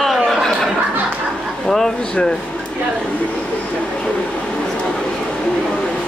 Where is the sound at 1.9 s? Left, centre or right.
Centre.